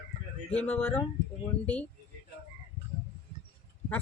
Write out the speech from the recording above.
Bhimavaram, Undi.